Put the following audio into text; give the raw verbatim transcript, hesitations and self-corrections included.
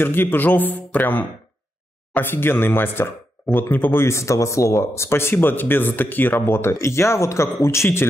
Сергей Пыжов прям офигенный мастер. Вот не побоюсь этого слова. Спасибо тебе за такие работы. Я вот как учитель.